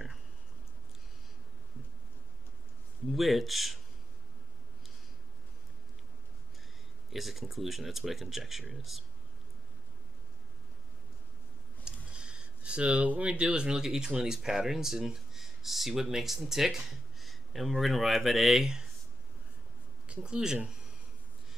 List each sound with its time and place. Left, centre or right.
3.1 s speech: centre
7.1 s speech: centre
11.8 s speech: centre
20.1 s speech: right